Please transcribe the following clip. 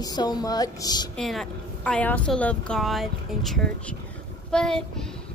So much, and I also love God and church, but.